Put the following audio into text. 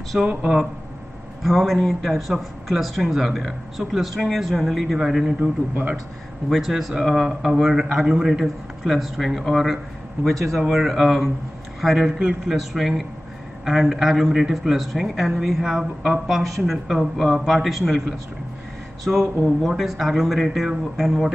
So how many types of clusterings are there? So clustering is generally divided into two parts, which is our agglomerative clustering, or which is our hierarchical clustering and agglomerative clustering, and we have a partitional clustering. So what is agglomerative and what